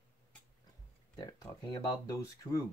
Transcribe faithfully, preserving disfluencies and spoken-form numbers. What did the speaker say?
They're talking about those screws.